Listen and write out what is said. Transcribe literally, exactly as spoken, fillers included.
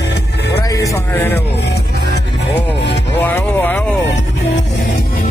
Ora iki suarane oh. Oh, oh ayo ayo.